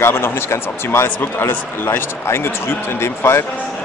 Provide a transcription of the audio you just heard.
Noch nicht ganz optimal. Es wirkt alles leicht eingetrübt in dem Fall.